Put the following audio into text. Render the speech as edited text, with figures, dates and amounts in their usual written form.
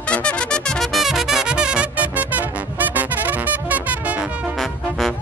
(no speech)